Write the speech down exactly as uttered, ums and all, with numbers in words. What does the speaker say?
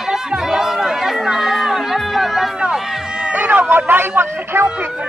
Let's go, let's go, let's go, let's go, let's go, let's go. He don't want that, he wants to kill people.